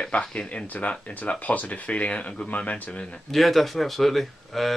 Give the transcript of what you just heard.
Get back into that positive feeling and good momentum, isn't it? Yeah, definitely, absolutely.